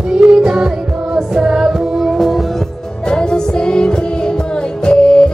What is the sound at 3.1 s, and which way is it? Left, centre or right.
Music, left.